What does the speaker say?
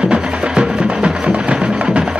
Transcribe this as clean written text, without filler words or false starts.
(no speech)